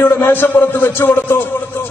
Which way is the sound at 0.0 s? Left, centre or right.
Left.